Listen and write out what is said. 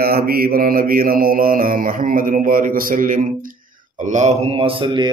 حبيبنا نبينا مولانا محمد مبارك وسلم. اللهم صل.